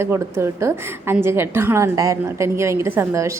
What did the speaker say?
കൊടുത്തു വിട്ടു. 5 കെട്ടോളം ഉണ്ടായിരുന്നു കേട്ടോ. എനിക്ക് ഭയങ്കര സന്തോഷം.